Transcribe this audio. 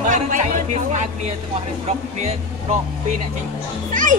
មើលចែកគ្នាស្មើគ្នាទាំងអស់គ្នាប្រុកគ្នាដកពីរអ្នកចេញ ស្អី?